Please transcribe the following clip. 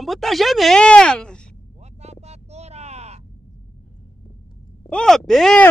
Tá gemendo. Bota pra torar. Ô,